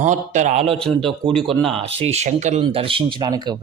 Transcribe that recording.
మహోత్తర ఆలోచనలతో కూడుకున్న శ్రీ శంకరులను దర్శించడానికి.